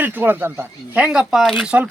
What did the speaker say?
ಇಟ್ಕೊಳ್ಳೋದಂತ ಹೆಂಗಪ್ಪ ಈಗ ಸ್ವಲ್ಪ.